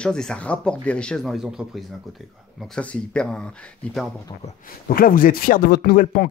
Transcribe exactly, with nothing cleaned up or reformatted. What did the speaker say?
Choses et ça rapporte des richesses dans les entreprises d'un côté, quoi. Donc ça, c'est hyper, hyper important, quoi. Donc là, vous êtes fiers de votre nouvelle pancarte.